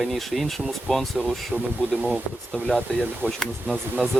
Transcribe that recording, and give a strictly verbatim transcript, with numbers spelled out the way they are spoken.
Раніше іншому спонсору, що ми будемо представляти, я не хочу наз- наз- називати.